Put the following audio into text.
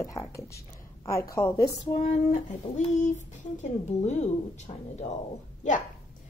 Package. I call this one, I believe, pink and blue China doll. Yeah.